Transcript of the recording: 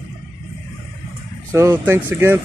So thanks again.